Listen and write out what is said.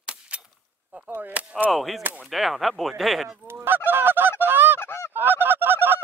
Oh, yeah. Oh, he's going down. That boy dead.